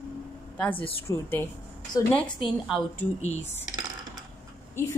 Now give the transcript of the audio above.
That's the screw there. So next thing I'll do is, if